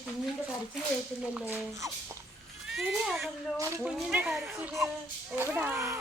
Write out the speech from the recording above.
കുഞ്ഞിന്റെ കരച്ചിൽ കേൾക്കുന്നല്ലോ. ശരിയാണല്ലോ, ഒരു കുഞ്ഞിന്റെ കരച്ചില്. എവിടാ?